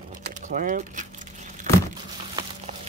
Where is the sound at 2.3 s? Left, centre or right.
Centre.